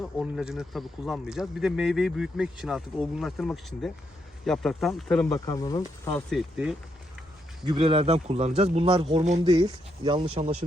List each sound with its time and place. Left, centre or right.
0.0 s speech: centre
7.6 s a man's voice: centre